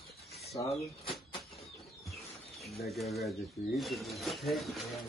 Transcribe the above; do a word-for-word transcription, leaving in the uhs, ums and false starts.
Sal. Leg.